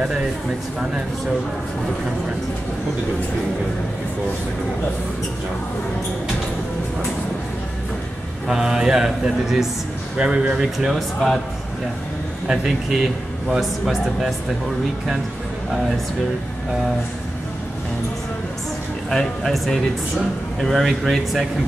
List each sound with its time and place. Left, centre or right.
8.5 s a man's voice: centre
10.1 s a man's voice: centre
12.4 s speech: centre
19.0 s speech: centre
20.8 s speech: centre